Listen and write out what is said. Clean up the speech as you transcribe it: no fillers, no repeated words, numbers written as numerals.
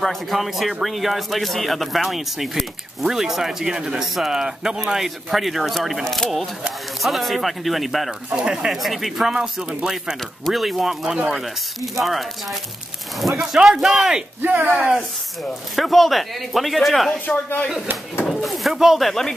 Braxton Comics here, bringing you guys Legacy of the Valiant sneak peek. Really excited to get into this. Noble Knight Predator has already been pulled, so let's see if I can do any better. Sneak peek promo, Sylvan Bladefender. Really want one more of this. All right. Shark Knight! Yes! Who pulled it? Let me get you. Shark Knight! Who pulled it? Let me